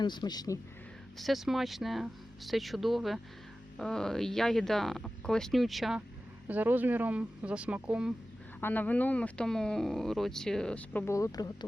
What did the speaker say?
Смачні. Все смачне, все чудове. Ягіда класнюча за розміром, за смаком. А на вино ми в тому році спробували приготувати.